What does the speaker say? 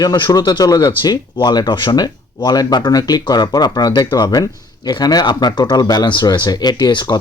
জন্য শুরুতে চলে যাচ্ছি ওয়ালেট অপশনে। ওয়ালেট বাটনে ক্লিক করার পর আপনারা দেখতে পাবেন এখানে আপনার টোটাল ব্যালেন্স রয়েছে, এটিএস কত।